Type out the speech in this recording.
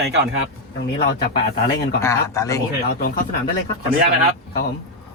ไหนก่อนครับ ตรงนี้เราจะไปอัตราเร่งกันก่อนครับ อัตราเร่ง โอเค เราตรงเข้าสนามได้เลยครับ ขออนุญาตนะครับ ครับผม